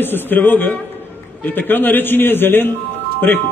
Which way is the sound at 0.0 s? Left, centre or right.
Left.